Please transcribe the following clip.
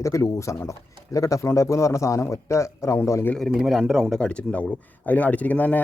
ഇതൊക്കെ ലൂസാണ് കണ്ടോ. ഇതൊക്കെ ടെഫ്ലോൺ ടേപ്പ് എന്ന് പറഞ്ഞ സാധനം ഒറ്റ റൗണ്ടോ അല്ലെങ്കിൽ ഒരു മിനിമം 2 റൗണ്ടൊക്കെ അടിച്ചിട്ടുണ്ടാവുള്ളൂ. അതിൽ അടിച്ചിരിക്കുന്ന തന്നെ.